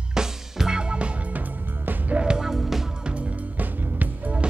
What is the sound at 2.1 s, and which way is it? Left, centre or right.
Music, right.